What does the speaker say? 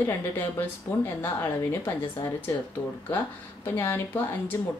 2 table spoon എന്ന അളവിന് പഞ്ചസാര ചേർത്ത് കൊടുക്കുക. അപ്പോൾ ഞാനിപ്പോൾ 5 മുട്ട.